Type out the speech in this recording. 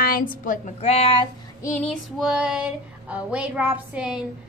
Blake McGrath, Ian Eastwood, Wade Robson.